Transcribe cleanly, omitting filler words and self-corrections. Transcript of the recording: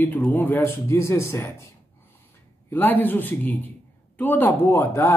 Capítulo 1, verso 17. E lá diz o seguinte: toda boa